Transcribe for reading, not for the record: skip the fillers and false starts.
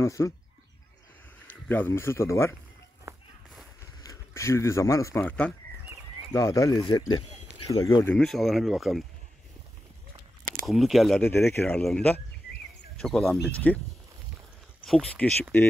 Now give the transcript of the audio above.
Nasıl? Biraz mısır tadı var. Pişirildiği zaman ıspanaktan daha da lezzetli. Şurada gördüğümüz alana bir bakalım. Kumluk yerlerde, dere kenarlarında çok olan bitki. Fuchs.